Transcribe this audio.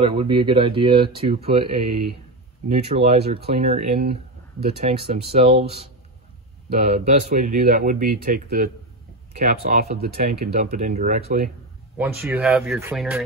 It would be a good idea to put a neutralizer cleaner in the tanks themselves. The best way to do that would be take the caps off of the tank and dump it in directly. Once you have your cleaner